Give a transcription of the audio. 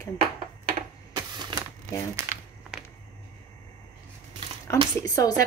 Yeah. Honestly, it solves